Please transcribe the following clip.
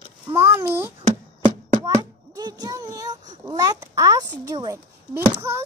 Mommy, why didn't you let us do it? Because